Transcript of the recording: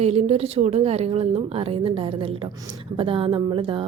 വെയിലിന്റെ ഒരു ചൂടും കാര്യങ്ങളൊന്നും അറിയുന്നുണ്ടായിരുന്നില്ല കേട്ടോ. അപ്പോൾ അതാ നമ്മളിതാ.